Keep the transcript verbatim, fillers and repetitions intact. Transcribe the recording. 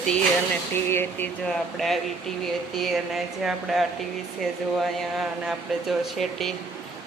હતી અને ટીવી હતી. જો આપણે આવી ટીવી હતી અને જે આપણે આ ટીવી છે જો અહીંયા, અને આપણે જો શેટી.